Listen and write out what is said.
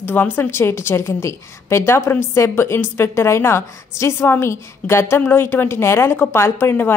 ధ్వంసం చేయటం జరిగింది. పెద్దాపురం సెబ్ ఇన్స్పెక్టర్ అయిన శ్రీస్వామి గతంలో ఇటువంటి నేరాలకు పాల్పడిన.